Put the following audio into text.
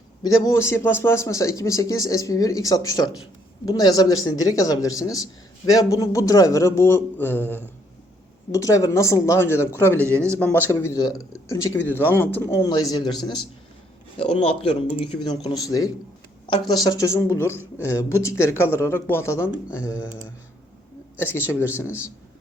Bir de bu C++ mesela 2008 SP1 x64. Bunu da yazabilirsiniz. Direkt yazabilirsiniz. Veya bu driver'ı nasıl daha önceden kurabileceğiniz ben başka bir videoda, önceki videoda anlattım. Onu da izleyebilirsiniz. Onu atlıyorum. Bugünkü videonun konusu değil. Arkadaşlar, çözüm budur. Bu tikleri kaldırarak bu hatadan es geçebilirsiniz.